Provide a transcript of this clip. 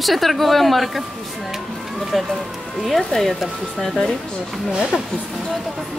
Лучшая торговая марка. Вкусная. Вот это вот. И это вкусно, это ореховое. Ну, это вкусно.